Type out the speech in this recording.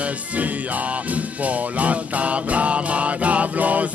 Μεσσία. Πολλά τα πράματα.